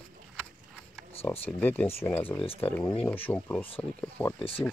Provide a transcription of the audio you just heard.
Sau se detensionează, vedeți că are un minus și un plus, adică foarte simplu.